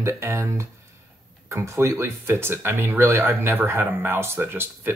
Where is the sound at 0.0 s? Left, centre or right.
Right.